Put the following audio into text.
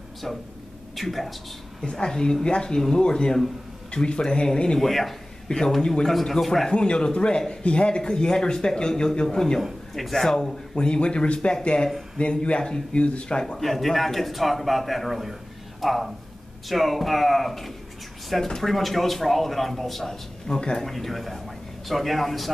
So two passes. It's actually, you actually lured him to reach for the hand anyway. Yeah. Because when you went to go for the puño, the threat, he had to respect your puño. Exactly. So when he went to respect that, then you actually used the strike. Yeah, did not get to talk about that earlier. So that pretty much goes for all of it on both sides. Okay. When you do it that way. So again, on this side.